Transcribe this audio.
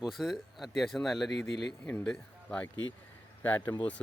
അത്യാവശ്യം നല്ല രീതിയിൽ ഉണ്ട്. ബാക്കി ഫാക്ടംഫോസ്.